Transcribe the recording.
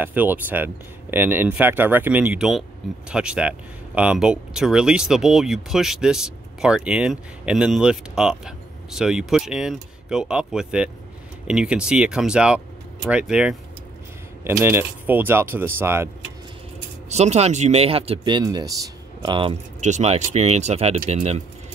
Phillips head. And in fact, I recommend you don't touch that. But to release the bulb, you push this part in and then lift up. So you push in, go up with it, and you can see it comes out right there, and then it folds out to the side. Sometimes you may have to bend this. Just my experience, I've had to bend them.